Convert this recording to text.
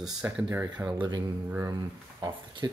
A secondary kind of living room off the kitchen.